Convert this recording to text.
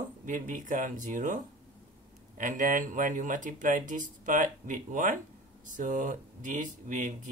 will become 0, and then when you multiply this part with 1, so this will